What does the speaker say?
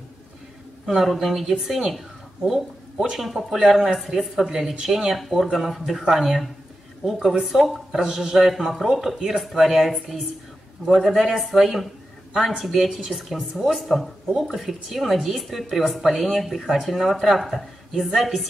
В народной медицине лук очень популярное средство для лечения органов дыхания. Луковый сок разжижает мокроту и растворяет слизь. Благодаря своим антибиотическим свойствам лук эффективно действует при воспалениях дыхательного тракта. Из записи